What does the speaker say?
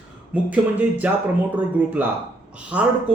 मुख्य म्हणजे ज्या प्रमोटर ग्रुपला हार्ड.